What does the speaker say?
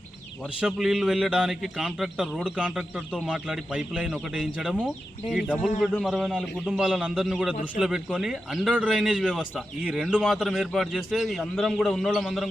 వర్షపు నీళ్లు వెళ్ళడానికి కాంట్రాక్టర్, రోడ్డు కాంట్రాక్టర్తో మాట్లాడి పైప్ లైన్ ఒకటి వేయించడము, ఈ డబుల్ బెడ్రూమ్ 64 కుటుంబాలను అందరినీ కూడా దృష్టిలో పెట్టుకొని అండర్ డ్రైనేజ్ వ్యవస్థ ఈ రెండు మాత్రం ఏర్పాటు చేస్తే అందరం కూడా ఉన్నోళ్ళం అందరం.